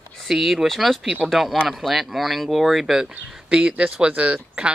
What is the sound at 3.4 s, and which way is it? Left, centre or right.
Speech, centre.